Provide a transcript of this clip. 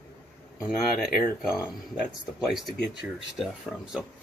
Oneida Aircom. That's the place to get your stuff from. So